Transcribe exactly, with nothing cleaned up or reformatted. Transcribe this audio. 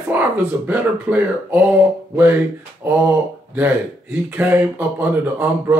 Favre is a better player all way, all day. He came up under the umbrella.